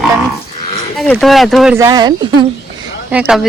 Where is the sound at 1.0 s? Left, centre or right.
Centre.